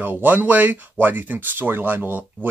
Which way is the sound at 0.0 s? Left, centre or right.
Right.